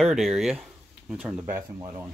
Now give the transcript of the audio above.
Third area, let me turn the bathroom light on.